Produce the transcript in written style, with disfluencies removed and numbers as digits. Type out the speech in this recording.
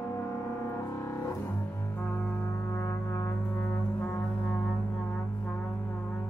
(no speech)